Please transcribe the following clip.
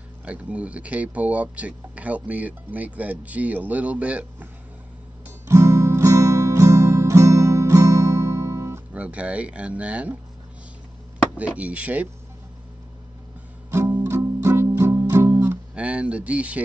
I can move the capo up to help me make that G a little bit. Okay, and then the E shape and the D shape.